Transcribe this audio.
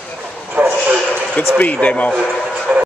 Good speed, Damo.